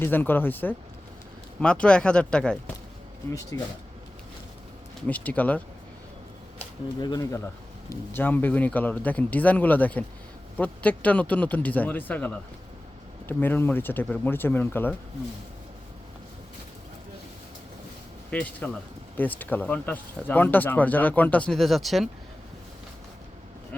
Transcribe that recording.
Design করা হয়েছে মাত্র 1000 টাকায়। মিষ্টি কালার। মিষ্টি কালার। বেগুনি কালার। জাম বেগুনি কালার। দেখেন ডিজাইনগুলো দেখেন, প্রত্যেকটা নতুন নতুন ডিজাইন। মরিচা কালার। এটা মেরুন মরিচা টাইপের, মরিচা maroon colour. Paste colour. Paste colour. Contrast. Contrast পার, যারা কন্ট্রাস্ট নিতে চাচ্ছেন।